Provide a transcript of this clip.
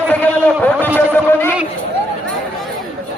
సెకండ్లలో పూర్తి చేసుకుని.